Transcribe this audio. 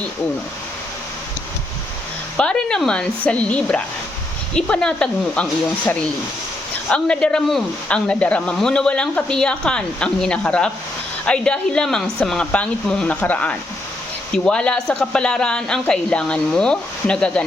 1. Para naman sa Libra, ipanatag mo ang iyong sarili. Ang nadarama mo na walang katiyakan ang hinaharap ay dahil lamang sa mga pangit mong nakaraan. Tiwala sa kapalaran ang kailangan mo, nagaganap.